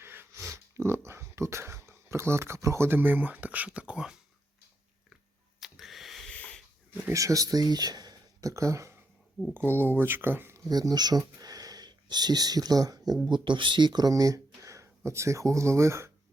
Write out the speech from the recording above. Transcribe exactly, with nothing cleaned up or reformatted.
Ну, тут прокладка проходить мимо, так що тако. Ну, і ще стоїть така головочка. Видно, що всі сідла, як будто всі, крім оцих углових.